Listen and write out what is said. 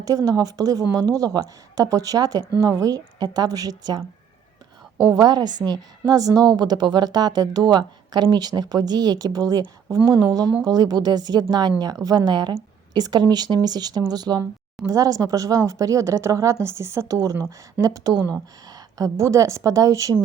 Негативного впливу минулого та почати новий етап життя. У вересні нас знову буде повертати до кармічних подій, які були в минулому, коли буде з'єднання Венери із кармічним місячним вузлом. Зараз ми проживаємо в період ретроградності Сатурну, Нептуну, буде спадаючий.